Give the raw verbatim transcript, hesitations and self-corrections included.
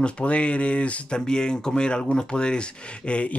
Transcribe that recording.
Poderes, también comer algunos poderes eh,